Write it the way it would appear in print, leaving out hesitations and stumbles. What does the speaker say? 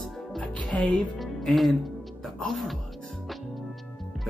A cave and the overlooks.